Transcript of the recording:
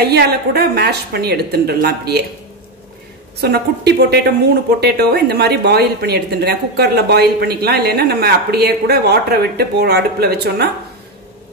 கையால் கூட மேஷ் பண்ணி எடுத்துட்டுலாம் அப்படியே. ஸோ நான் குட்டி பொட்டேட்டோ 3 பொட்டேட்டோவை இந்த மாதிரி பாயில் பண்ணி எடுத்துட்டுருக்கேன். குக்கரில் பாயில் பண்ணிக்கலாம், இல்லைன்னா நம்ம அப்படியே கூட வாட்டரை விட்டு அடுப்பில் வச்சோன்னா.